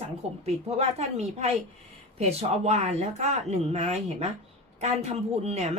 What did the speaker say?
สังคมปิด เพราะว่าท่านมีไพ่ Page of Wands แล้วก็หนึ่งไม้เห็นไหมการทำบุญเนี่ย